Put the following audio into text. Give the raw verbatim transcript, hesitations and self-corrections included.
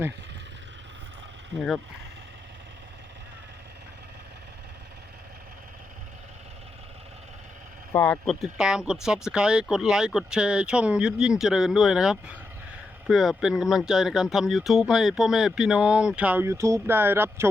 นี่ครับ ฝากกดติดตามกด Subscribe กดไลค์กดแชร์ช่องยุทธยิ่งเจริญด้วยนะครับ เพื่อเป็นกำลังใจในการทำ YouTube ให้พ่อแม่พี่น้องชาว YouTube ได้รับชม